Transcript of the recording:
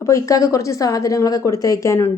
അപ്പോൾ ഇക്കാക്ക് കുറച്ച് സാധനങ്ങളൊക്കെ കൊടുത്തയക്കാനുണ്ട്.